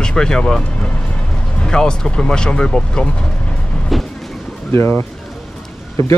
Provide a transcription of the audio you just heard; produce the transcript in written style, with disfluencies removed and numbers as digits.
Versprechen, aber Chaos-Truppe, mal schauen, wer überhaupt kommt. Ja. Ich habe